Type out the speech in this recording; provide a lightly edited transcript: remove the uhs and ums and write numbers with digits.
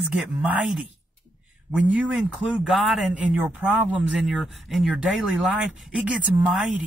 Get mighty. When you include God in your problems, in your daily life, it gets mighty.